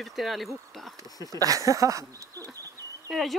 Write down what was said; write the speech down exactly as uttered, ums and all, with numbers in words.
Ut er allihopa. Jag.